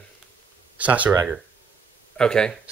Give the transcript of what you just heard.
Sasarager. Okay.